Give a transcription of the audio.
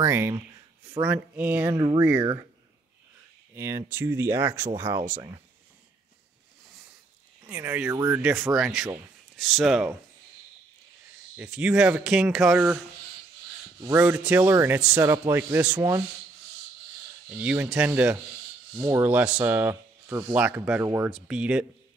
Frame, front and rear, and to the axle housing. You know, your rear differential. So, if you have a KingCutter rototiller and it's set up like this one, and you intend to more or less, for lack of better words, beat it.